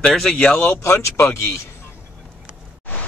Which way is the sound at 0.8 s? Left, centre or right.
Left.